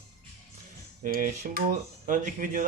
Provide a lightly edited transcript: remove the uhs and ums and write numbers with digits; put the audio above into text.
Şimdi bu önceki videoda